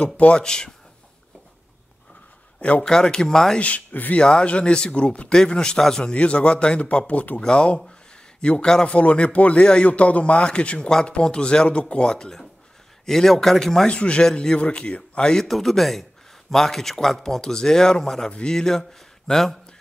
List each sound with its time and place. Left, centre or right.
0.0 s speech: left
2.8 s speech: centre
3.5 s speech: left
4.2 s speech: centre
6.1 s speech: left; by 13.8 s centre
13.8 s speech: left
15.4 s a man's voice: centre